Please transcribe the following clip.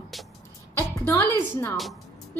Acknowledge now.